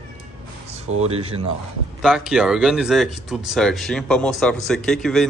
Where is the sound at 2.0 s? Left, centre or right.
Centre.